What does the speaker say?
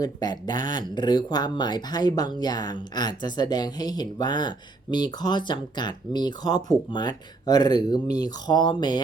ดแปดด้าน หรือความหมายไพ่บางอย่างอาจจะแสดงให้เห็นว่ามีข้อจำกัด มีข้อผูกมัด หรือมีข้อแม้